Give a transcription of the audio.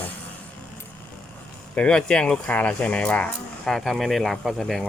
แต่พี่ว่าแจ้งลูกค้าแล้วใช่ไหมว่า ถ้าไม่ได้รับก็แสดง